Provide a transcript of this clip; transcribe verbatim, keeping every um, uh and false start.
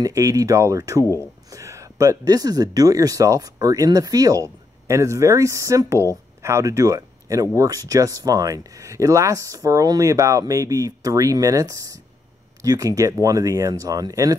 eighty dollar tool. But this is a do-it-yourself or in the field, and it's very simple how to do it, and it works just fine. It lasts for only about maybe three minutes. You can get one of the ends on, and it's